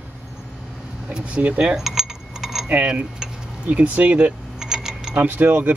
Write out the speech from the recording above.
I can see it there. And you can see that I'm still a good